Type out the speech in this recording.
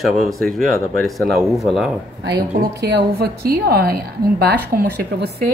Pra vocês verem, ó, tá aparecendo a uva lá, ó. Aí eu coloquei a uva aqui, ó, embaixo, como mostrei pra vocês.